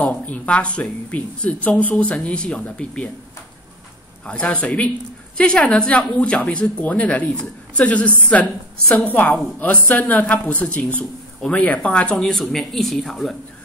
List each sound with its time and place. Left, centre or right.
0.0 s a woman's voice: centre
4.3 s a woman's voice: centre